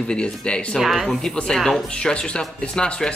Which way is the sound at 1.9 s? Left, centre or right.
Centre.